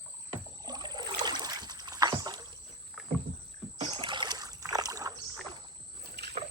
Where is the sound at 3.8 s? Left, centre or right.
Centre.